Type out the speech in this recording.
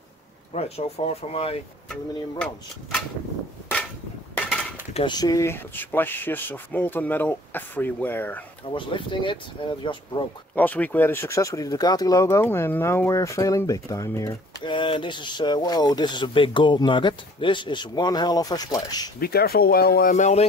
Right, so far for my aluminium bronze. You can see the splashes of molten metal everywhere. I was lifting it and it just broke. Last week we had a success with the Ducati logo and now we're failing big time here. And this is, whoa, this is a big gold nugget. This is one hell of a splash. Be careful while melding.